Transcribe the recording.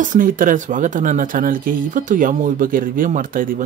ಸ್ನೇಹಿತರೆ, ಸ್ವಾಗತ ನನ್ನ ಚಾನಲ್ಗೆ. ಇವತ್ತು ಯಾವ ಮೂವಿ ಬಗ್ಗೆ ರಿವ್ಯೂ ಮಾಡ್ತಾ ಇದೀವಿ.